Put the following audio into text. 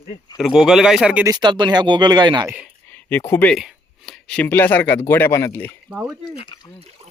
तर गोगलगाय सारखे दिसतात, पण ह्या गोगलगाय नाही, हे खुबे शिंपल्यासारखाच गोड्या पाण्यातले. भाऊजी.